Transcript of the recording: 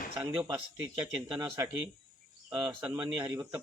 चांगदेव पासष्टीच्या चिंतनासाठी सन्माननीय हरिभक्त.